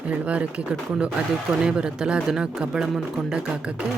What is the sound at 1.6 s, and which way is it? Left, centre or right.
Speech, centre.